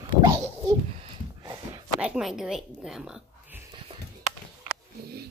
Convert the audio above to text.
Like my great grandma.